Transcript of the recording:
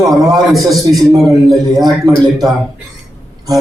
ಹಲವಾರು ಯಶಸ್ವಿ ಸಿನಿಮಾಗಳಲ್ಲಿ ಆ್ಯಕ್ಟ್ ಮಾಡಲಿ ಅಂತ.